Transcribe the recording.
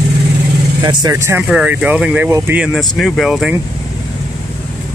That's their temporary building. They will be in this new building.